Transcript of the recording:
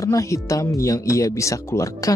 Warna hitam yang ia bisa keluarkan.